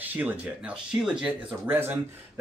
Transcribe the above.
Shilajit. Now, Shilajit is a resin.